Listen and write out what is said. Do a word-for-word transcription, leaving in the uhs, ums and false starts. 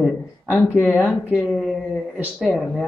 anche, anche esterne.